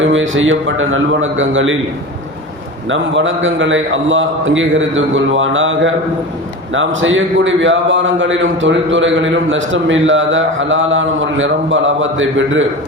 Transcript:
செய்யப்பட்ட நல்வணக்கங்களில் நம் வணக்கங்களை அல்லாஹ் அங்கீகரித்துக் கொள்வானாக. நாம் செய்யக்கூடிய வியாபாரங்களிலும் தொழில்துறைகளிலும் நஷ்டம் இல்லாத ஹலாலான முறை நிரம்ப லாபத்தை பெற்று.